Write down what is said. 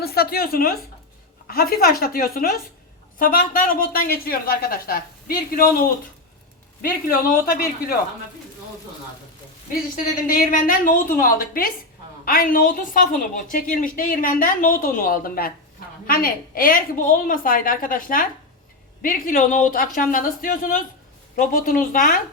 Islatıyorsunuz. Hafif haşlatıyorsunuz. Sabahtan robottan geçiriyoruz arkadaşlar. 1 kilo nohut. 1 kilo nohuta 1 kilo. Ama biz nohut unu aldık. Biz işte dedim değirmenden nohut unu aldık biz. Tamam. Aynı nohutun saf unu bu. Çekilmiş değirmenden nohut unu aldım ben. Tamam. Hani eğer ki bu olmasaydı arkadaşlar 1 kilo nohut akşamdan ısıtıyorsunuz. Robotunuzdan.